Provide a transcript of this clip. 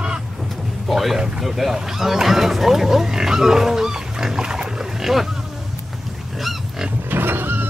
Oh yeah, no doubt. Oh, oh, oh, oh. Come on.